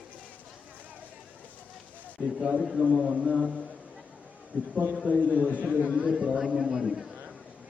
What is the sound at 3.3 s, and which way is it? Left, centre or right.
Speech, centre.